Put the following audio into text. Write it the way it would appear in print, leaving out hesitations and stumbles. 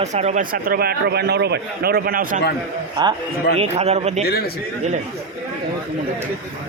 6 रुपये, 7 रुपये, 8 रुपये, 9 रुपये, 9 रुपये. नाव सांग. हा, 1000 रुपये दे. दिले ना. दिले.